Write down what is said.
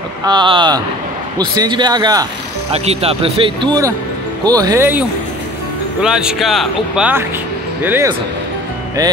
O centro de BH. Aqui tá a prefeitura, correio, do lado de cá o parque, beleza?